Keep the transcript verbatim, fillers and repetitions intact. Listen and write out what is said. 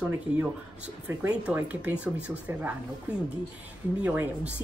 Che io frequento e che penso mi sosterranno. Quindi il mio è un sì.